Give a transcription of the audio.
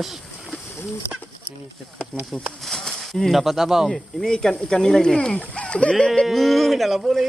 Ini kita masuk. Dapat apa, Om? Ini ikan nila ini. Nala boleh.